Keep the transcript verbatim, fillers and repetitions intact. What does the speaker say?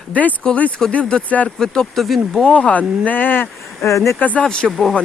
Десь колись ходив до церкви, тобто він Бога не, не казав, що Бога.